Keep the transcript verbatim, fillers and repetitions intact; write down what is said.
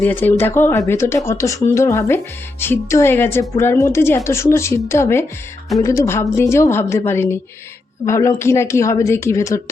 দিয়েছে। দেখো, আর ভেতরটা কত সুন্দরভাবে সিদ্ধ হয়ে গেছে। পুরার মধ্যে যে এত সুন্দর সিদ্ধ হবে আমি কিন্তু ভাব নিজেও ভাবতে পারিনি। ভাবলাম কি না কি হবে, দেখি ভেতরটা।